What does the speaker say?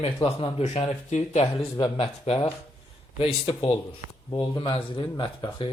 Metlaqla döşənibdir, dəhliz və mətbəx və isti poldur. Bu oldu mənzilin mətbəxi.